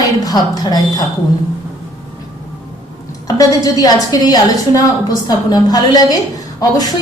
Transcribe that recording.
ভাবধারায় থাকুন। আপনাদের যদি আজকের এই আলোচনা উপস্থাপনা ভালো লাগে, অবশ্যই।